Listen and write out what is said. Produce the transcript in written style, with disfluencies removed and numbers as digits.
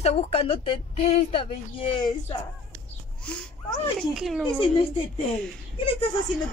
Está buscando Tete, esta belleza. Oye, ese no es Tete. ¿Qué le estás haciendo?